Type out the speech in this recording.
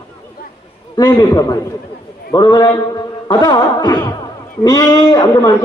नेहमीप्रमाणे, बरोबर आहे. आता मी आमच्या.